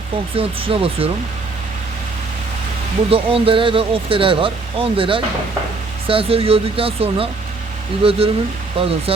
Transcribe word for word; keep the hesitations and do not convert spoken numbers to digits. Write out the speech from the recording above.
Fonksiyon tuşuna basıyorum. Burada on delay ve off delay var. On delay, sensörü gördükten sonra vibratörümün, pardon.